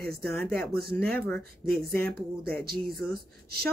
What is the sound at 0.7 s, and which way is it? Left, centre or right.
Speech, right.